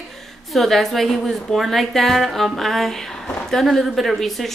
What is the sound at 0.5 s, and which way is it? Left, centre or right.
A woman's voice, centre.